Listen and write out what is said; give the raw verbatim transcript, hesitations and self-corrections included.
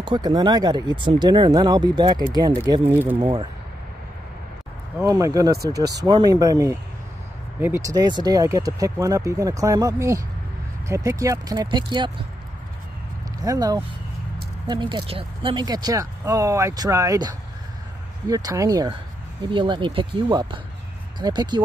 Quick, and then I gotta eat some dinner, and then I'll be back again to give them even more. Oh my goodness, they're just swarming by me. Maybe today's the day I get to pick one up. Are you gonna climb up me? Can I pick you up? Can I pick you up? Hello. Let me get you. Let me get you. Oh, I tried. You're tinier. Maybe you'll let me pick you up. Can I pick you up?